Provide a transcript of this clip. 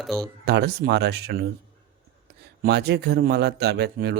धाडस महाराष्ट्र न्यूज. माझे घर मला ताब्यात मिळू.